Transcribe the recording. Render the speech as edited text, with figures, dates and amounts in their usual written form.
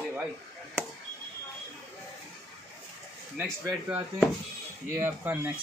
भाई next bat पे आते हैं। ये आपका नेक्स्ट।